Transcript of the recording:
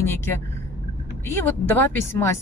И вот два письма.